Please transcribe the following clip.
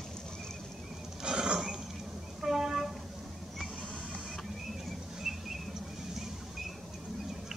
(no speech)